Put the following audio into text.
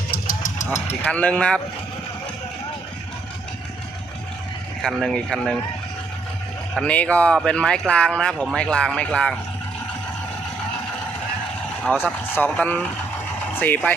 อ๋ออีกคันหนึ่งนะครับ อีกคันหนึ่งอีกคันหนึ่ง คันนี้ก็เป็นไม้กลางนะครับผมไม้กลางไม้กลาง เอาสัก2 ตัน 4ไป